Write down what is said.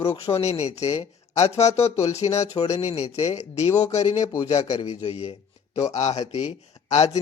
વૃક્ષોની નીચે અથવા તો તુલસીના છોડની નીચે દીવો કરીને પૂજા કરવી જોઈએ. તો આ હતી આજ.